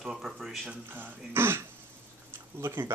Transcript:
To our preparation in Looking back.